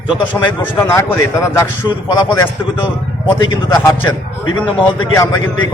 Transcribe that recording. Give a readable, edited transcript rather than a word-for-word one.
যথাসময়ে ঘোষণা না করে তারা জাকসুর ফলাফল স্থগিত পথে কিন্তু তারা হাঁটছেন। বিভিন্ন মহল থেকে আমরা কিন্তু এই